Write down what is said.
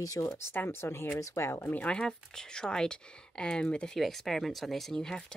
Use your stamps on here as well. I mean, I have tried with a few experiments on this, and you have to